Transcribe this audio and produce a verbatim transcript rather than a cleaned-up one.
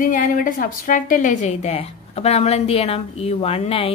ഇത് ഞാനിവിടെ സബ്സ്ട്രാക്റ്റ് അല്ലേ ചെയ്തേ? അപ്പോൾ നമ്മൾ എന്ത് ചെയ്യണം? ഈ വൺ നയൻ.